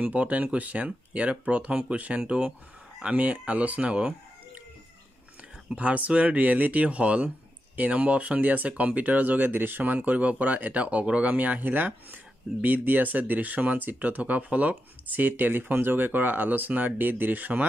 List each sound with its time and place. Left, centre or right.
0.0 s speech: right
5.8 s speech: right
9.9 s speech: right